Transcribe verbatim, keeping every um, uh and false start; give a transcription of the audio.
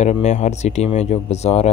में हर सिटी में जो बाज़ार है।